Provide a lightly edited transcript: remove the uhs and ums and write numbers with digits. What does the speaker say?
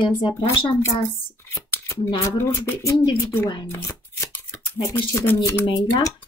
Zapraszam Was na wróżby indywidualne. Napiszcie do mnie e-maila.